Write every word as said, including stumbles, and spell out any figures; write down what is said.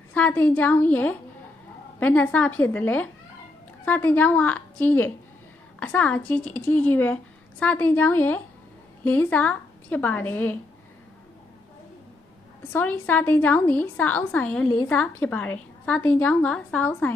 စာသင်ကျောင်းရဲ့ဘယ်နှဆဖြစ်တယ်လဲ။စာသင်ကျောင်းကကြီးတယ်အစအကြီးကြီးအကြီးကြီးပဲ။စာသင်ကျောင်းရဲ့လေးဆဖြစ်ပါတယ်။ Sorry စာသင်ကျောင်းသည်စာအုပ်ဆိုင်ရဲ့လေးဆဖြစ်ပါတယ်။စာသင်ကျောင်းကစာအုပ်ဆိုင်။